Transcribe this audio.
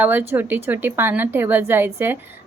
त्यावर छोटी छोटी पानं ठेवत जायचे.